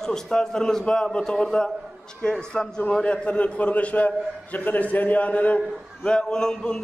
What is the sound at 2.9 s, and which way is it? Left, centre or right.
A man's voice, left.